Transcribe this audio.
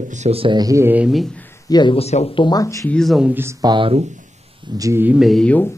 Para o seu CRM, e aí você automatiza um disparo de e-mail.